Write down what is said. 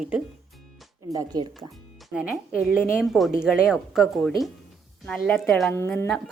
ഉണ്ടാക്കിയെടുക്കുക. അങ്ങനെ എള്ളിനെയും പൊടികളെയും ഒക്കെ കൂടി നല്ല തിളങ്ങുന്ന.